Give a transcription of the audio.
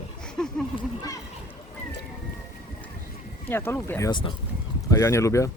Ja to lubię. Jasne. A ja nie lubię?